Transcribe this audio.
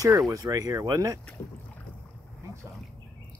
Sure it was right here, wasn't it? I think so.